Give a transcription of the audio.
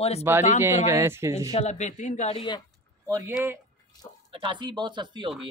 और इस पे काम करवाएं, इंशाल्लाह बेहतरीन गाड़ी है। और ये 88 बहुत सस्ती होगी।